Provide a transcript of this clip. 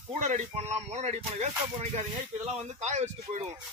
கூடை ரெடி பண்ணலாம், முளை ரெடி பண்ணலாம். வேஸ்ட்டாக போக நினைக்காதீங்க. இப்போ இதெல்லாம் வந்து காய வச்சுட்டு போயிடுவோம்.